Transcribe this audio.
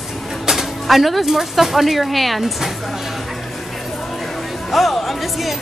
I know there's more stuff under your hand. Oh, I'm just getting.